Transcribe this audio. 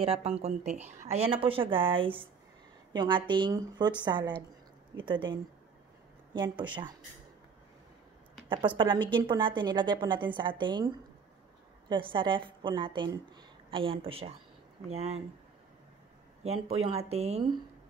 Pang konti. Ayan na po siya, guys. Yung ating fruit salad. Ito din. Yan po siya. Tapos palamigin po natin. Ilagay po natin sa ref po natin. Ayan po siya. Ayan. Yan po yung ating